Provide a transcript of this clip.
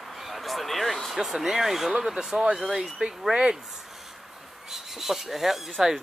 Just the Gnerings. Just the Gnerings. And look at the size of these big reds. How did you say it was